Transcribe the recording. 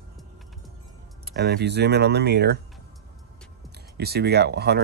And then if you zoom in on the meter, you see we got